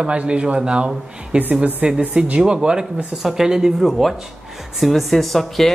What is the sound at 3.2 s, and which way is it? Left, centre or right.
Speech, centre.